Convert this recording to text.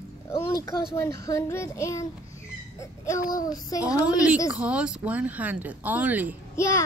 It only costs 100 and it will say how many Only cost 100. Only. Yeah.